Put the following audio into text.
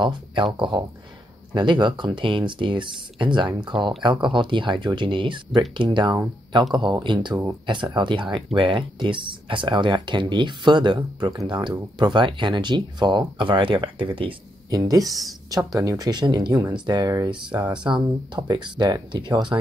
Of alcohol. The liver contains this enzyme called alcohol dehydrogenase, breaking down alcohol into acetaldehyde, where this acetaldehyde can be further broken down to provide energy for a variety of activities. In this chapter, Nutrition in Humans, there is some topics that the pure science